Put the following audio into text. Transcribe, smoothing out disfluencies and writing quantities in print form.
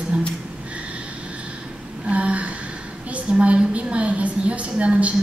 Песня моя любимая, я с нее всегда начинаю.